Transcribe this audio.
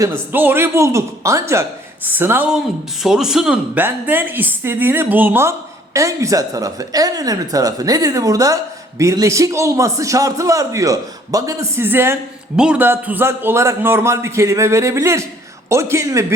Doğruyu bulduk. Ancak sınavın sorusunun benden istediğini bulmam en güzel tarafı, en önemli tarafı. Ne dedi burada? Birleşik olması şartı var diyor. Bakınız, size burada tuzak olarak normal bir kelime verebilir. O kelime